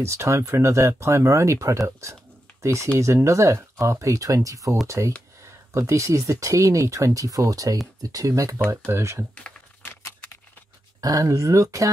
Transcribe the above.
It's time for another Pimoroni product. This is another RP2040, but this is the Teeny 2040, the 2 megabyte version. And look